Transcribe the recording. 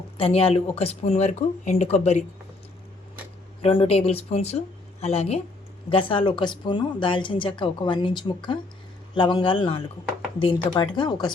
ధనియాలు 1 స్పూన్ వరకు, ఎండు కొబ్బరి 2 టేబుల్ స్పూన్స్, అలాగే గసాలు 1 స్పూను, దాల్చిన చెక్క ఒక 1 ఇంచ్ ముక్క, లవంగాలు 4. దీంతో పాటుగా 1